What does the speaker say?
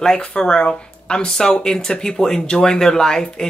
Like, for real, I'm so into people enjoying their life.